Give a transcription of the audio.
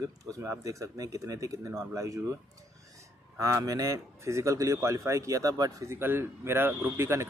उसमें आप देख सकते हैं कितने थे, कितने नॉर्मलाइज हुए। हाँ, मैंने फ़िज़िकल के लिए क्वालिफाई किया था, बट फिज़िकल मेरा ग्रुप डी का।